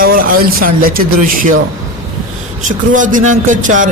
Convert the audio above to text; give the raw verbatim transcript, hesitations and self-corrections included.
Oil सांडल्याचे दृश्य. शुक्रवार दिनांक चार.